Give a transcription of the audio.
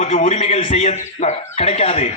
உரிமைகள் செய்ய கிடைக்காது.